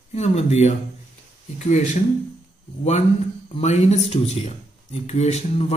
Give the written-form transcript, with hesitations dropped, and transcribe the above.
ഇനി നമ്മൾ എന്ത് ചെയ്യുക? ഇക്വേഷൻ 1 മൈനസ് 2 ചെയ്യാം. ഇക്വേഷൻ.